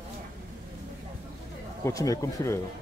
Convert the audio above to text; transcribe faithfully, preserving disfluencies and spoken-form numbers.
고추 몇 근 필요해요?